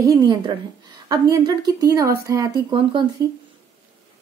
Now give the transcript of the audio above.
यही नियंत्रण है। अब नियंत्रण की तीन अवस्थाएं आती, कौन कौन सी?